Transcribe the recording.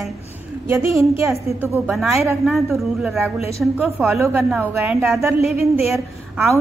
यदि इनके अस्तित्व को बनाए रखना है तो रूल रेगुलेशन को फॉलो करना होगा। And other live in their own.